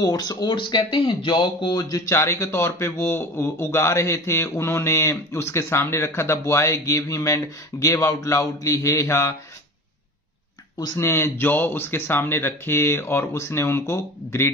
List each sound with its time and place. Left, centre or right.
0.0 s speech: left
2.0 s speech: left
11.0 s speech: left